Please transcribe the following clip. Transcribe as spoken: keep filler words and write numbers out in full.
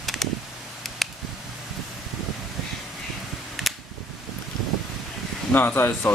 那在手。